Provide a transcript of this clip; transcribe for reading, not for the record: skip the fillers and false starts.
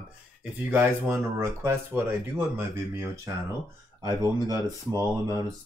If you guys want to request what I do on my Vimeo channel, I've only got a small amount of